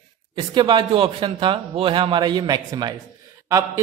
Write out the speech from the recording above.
इसके बाद जो ऑप्शन था वो है हमारा ये मैक्सिमाइज। अब